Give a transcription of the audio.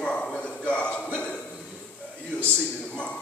Tomorrow. Well, if God's willing, you'll see me tomorrow.